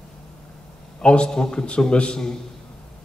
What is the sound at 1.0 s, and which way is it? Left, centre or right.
A woman's voice, left.